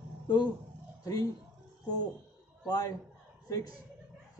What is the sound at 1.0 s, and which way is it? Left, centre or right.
Speech, left.